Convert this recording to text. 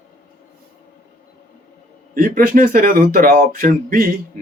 ಈ ಪ್ರಶ್ನೆ ಸರಿಯಾದ ಉತ್ತರ ಆಪ್ಷನ್ ಬಿ.